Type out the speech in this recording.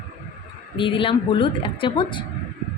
দিয়ে দিলাম হলুদ 1 চামচ।